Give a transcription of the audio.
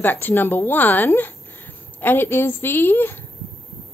Back to number 1, and it is the